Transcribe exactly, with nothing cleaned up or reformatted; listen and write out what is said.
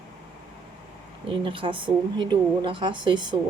นี่นะคะซูมให้ดูนะคะสวยๆ